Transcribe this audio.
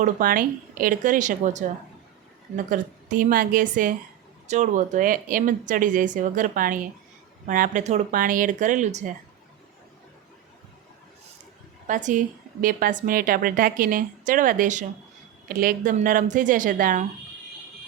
થોડું પાણી એડ કરી શકો છો, નકર ધીમા ગેસે ચોળવો તો એમ જ ચડી જાય છે વગર પાણીએ. પણ આપણે થોડું પાણી એડ કરેલું છે. પાછી 2-5 મિનિટ આપણે ઢાંકીને ચડવા દઈશું એટલે એકદમ નરમ થઈ જશે દાણો.